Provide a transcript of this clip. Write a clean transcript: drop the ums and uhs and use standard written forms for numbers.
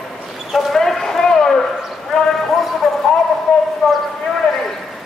To make sure we are inclusive of all the folks in our community.